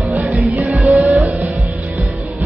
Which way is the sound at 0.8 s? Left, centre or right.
Centre.